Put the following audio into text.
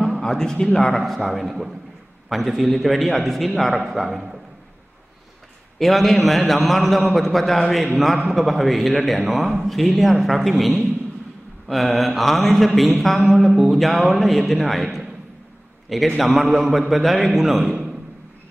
අධිසිල් ආරක්ෂා වෙනකොට. පංචශීලයට වැඩිය අධිසිල් ආරක්ෂා වෙනකොට. ඒ වගේම ධම්මානුධම්ම ප්‍රතිපදාවේ ගුණාත්මක භාවය ඉහළට යනවා සීලය රකිමින් ආමිෂ පින්කම් වල පූජාවල යෙදෙන අයට. ඒකේ ධම්මානුධම්ම ප්‍රතිපදාවේ ගුණ ඔය.